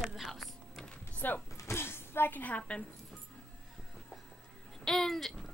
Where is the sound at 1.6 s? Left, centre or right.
Left.